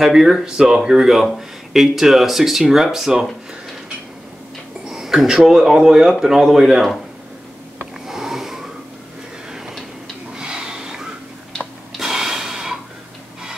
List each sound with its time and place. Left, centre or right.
0.0 s speech: centre
4.8 s speech: centre
8.1 s sniff: centre
9.5 s tick-tock: centre
10.3 s a sound: centre
12.0 s snort: centre